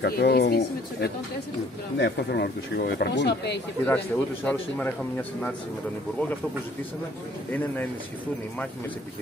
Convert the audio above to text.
Η ενίσχυση με τους 104 Ναι, αυτό θέλω να ρωτήσω εγώ. Επαρκούν; Κοιτάξτε, ούτως ή άλλως σήμερα είχαμε μια συνάντηση με τον Υπουργό και αυτό που ζητήσαμε είναι να ενισχυθούν οι μάχημες επιχειρήσεις.